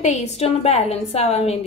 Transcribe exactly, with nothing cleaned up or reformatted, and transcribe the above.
Taste ഒന്ന് balance ആവാൻ വേണ്ടി.